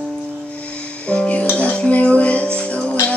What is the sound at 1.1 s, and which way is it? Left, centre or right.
Music, left.